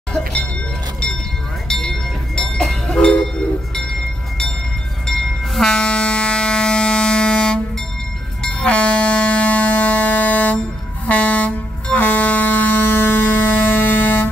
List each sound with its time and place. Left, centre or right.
0.1 s a sound: centre
1.7 s train: centre
5.0 s train: centre
8.4 s air horn: centre; by 14.3 s left